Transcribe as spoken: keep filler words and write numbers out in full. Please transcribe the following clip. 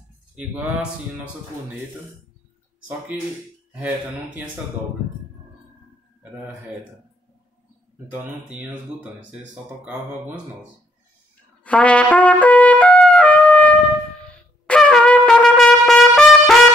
Igual assim a nossa corneta, só que reta, não tinha essa dobra. Era reta. Então não tinha os botões, você só tocava algumas notas.